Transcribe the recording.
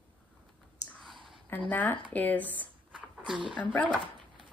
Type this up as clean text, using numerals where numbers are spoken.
And that is the umbrella.